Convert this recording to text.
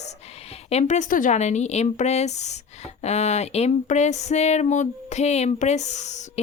Empress তো জানেনই, এমপ্রেসের মধ্যে এমপ্রেস।